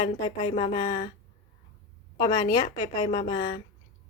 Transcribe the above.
ไปไปมามา ประมาณเนี้ยไปไปมามา